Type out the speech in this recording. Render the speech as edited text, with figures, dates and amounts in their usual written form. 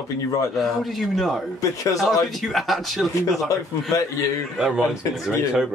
Helping you right there. How did you know? Because How did you actually know? I've met you. That reminds me, is there any You.